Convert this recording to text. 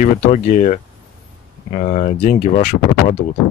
И в итоге деньги ваши пропадут.